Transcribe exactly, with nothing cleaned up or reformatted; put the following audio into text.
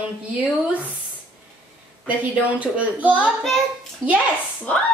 Use, that you don't will eat. Garbage? Yes! What?